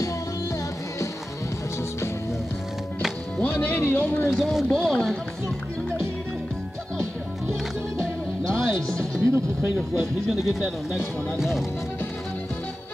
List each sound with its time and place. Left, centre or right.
3.3 s music: left
3.8 s speech: left
4.3 s speech: centre
4.6 s speech: centre
8.5 s music: centre
9.1 s speech: right
10.3 s speech: centre